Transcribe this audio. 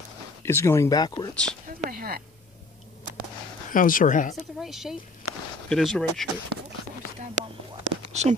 is going backwards. How's my hat? How's her hat? Is that the right shape? It is the right shape. Oh, something just got on the water.